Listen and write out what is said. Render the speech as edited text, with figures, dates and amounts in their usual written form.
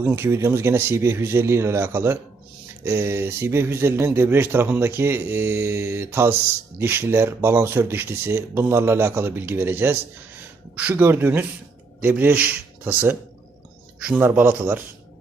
Bugünkü videomuz gene CBF 150 ile alakalı. CBF 150'nin debriyaj tarafındaki tas, dişliler, balansör dişlisi, bunlarla alakalı bilgi vereceğiz. Şu gördüğünüz debriyaj tası, şunlar balatalar.